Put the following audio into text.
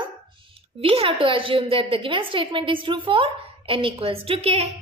We have to assume that the given statement is true for n equals to k.